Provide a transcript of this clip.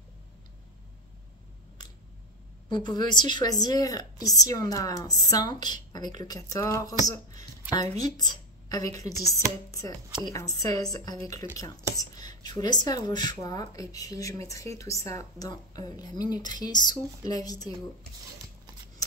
Vous pouvez aussi choisir, ici on a un 5 avec le 14, un 8 avec le 17 et un 16 avec le 15. Je vous laisse faire vos choix et puis je mettrai tout ça dans la minuterie sous la vidéo.